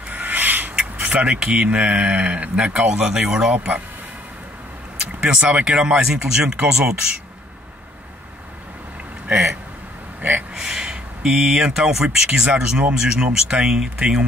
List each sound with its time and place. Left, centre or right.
0.1 s a sound: right
0.7 s speech: right; by 3.5 s centre
3.5 s speech: right
5.2 s speech: right
9.3 s a sound: centre
10.5 s speech: centre
13.4 s speech: centre